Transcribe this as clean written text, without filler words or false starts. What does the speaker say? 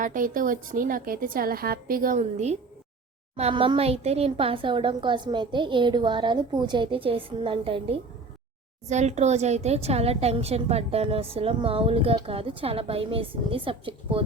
అయితే వచ్చినాయి. నాకైతే చాలా హ్యాపీగా ఉంది. మా అమ్మమ్మ అయితే నేను పాస్ అవ్వడం కోసం అయితే 7 వారాలు పూజ అయితే చేసిందంటండి. రిజల్ట్ రోజు అయితే చాలా టెన్షన్ పడ్డాను, అసలు మామూలుగా కాదు, చాలా భయం వేసింది సబ్జెక్ట్.